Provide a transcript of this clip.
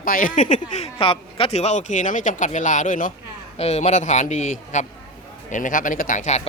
ไป ครับ ก็ถือว่าโอเคนะไม่จำกัดเวลาด้วยเนาะ ค่ะ เออมาตรฐานดีครับ เห็นไหมครับ อันนี้ก็ต่างชาติ